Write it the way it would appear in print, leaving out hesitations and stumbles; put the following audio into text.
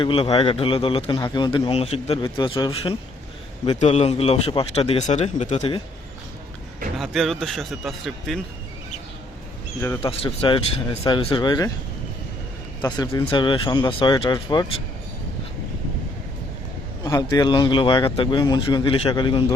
এগুলো ভায়াঘাট হলো দৌলতখান, হাকিমুদ্দিন, মঙ্গল শিকদার, বেতুয়া চরফ্যাশন। বেতুয়ার লঞ্চগুলো অবশ্য 5টার দিকে ছাড়ে বেতুয়া থেকে। হাতিয়ার উদ্দেশ্যে আছে তাসরিফ 3, যাতে তাসরিফ 4 সার্ভিসের বাইরে। তাসরিফ 3 সার্ভিস সন্ধ্যা 6টার পর। হাতিয়ার লঞ্চগুলো ভায়াঘাট থাকবে মুন্সিগঞ্জ, ইলিশা, কালীগঞ্জ।